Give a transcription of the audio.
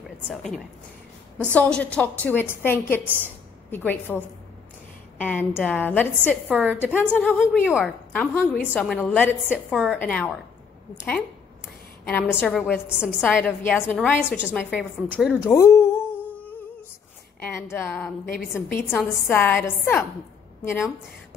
So anyway, massage it, talk to it, thank it, be grateful, and let it sit for, depends on how hungry you are. I'm hungry, so I'm going to let it sit for an hour, okay? And I'm going to serve it with some side of Jasmine rice, which is my favorite from Trader Joe's, and maybe some beets on the side or something, you know?